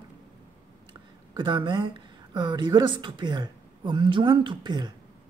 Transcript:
그 다음에 rigorous 2PL, 엄중한 2PL.